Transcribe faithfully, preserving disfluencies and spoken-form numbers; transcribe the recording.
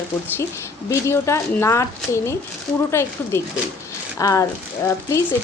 করছি। ভিডিওটা না টেনে পুরোটা একটু দেখবেন, আর প্লিজ।